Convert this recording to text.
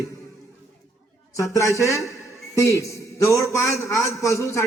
1730, जवळपास आजपासून.